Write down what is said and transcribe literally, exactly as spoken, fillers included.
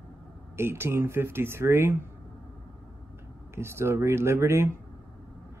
eighteen fifty-three. You can still read Liberty.